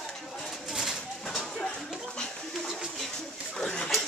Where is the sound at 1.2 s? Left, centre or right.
Centre.